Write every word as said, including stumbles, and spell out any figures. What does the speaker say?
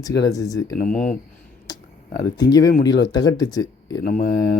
கிடச்சிச்சு. என்னமோ அது திங்கவே முடியல, திகட்டுச்சு. நம்ம.